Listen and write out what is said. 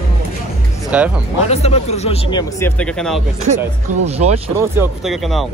С кайфом? Можно с тобой кружочек мем все в ТГ-канал какой-то записать? Кружочек? Кружочек в ТГ-канал.